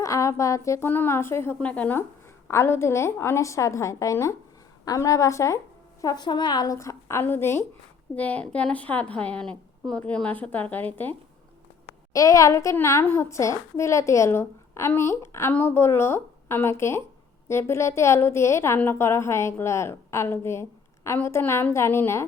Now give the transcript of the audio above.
আর বা যে কোনো মাংসই হোক না কেন আলু দিলে অনেক স্বাদ হয়, তাই না? আমরা বাসায় সবসময় আলু দেই যে যেন স্বাদ হয় অনেক মুরগির মাংস তরকারিতে। এই আলুটির নাম হচ্ছে বিলাতি আলু। আম্মু বলল আমাকে যে বিলাতি আলু দিয়ে রান্না করা হয় এগুলো আলু দিয়ে। আমি তো নাম জানি না।